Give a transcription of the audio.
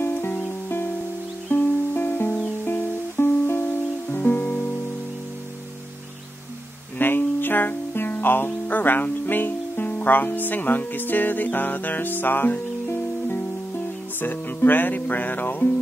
Nature all around me, crossing monkeys to the other side. Sitting pretty brittle.